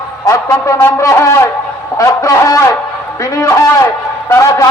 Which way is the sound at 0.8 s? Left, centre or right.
Left.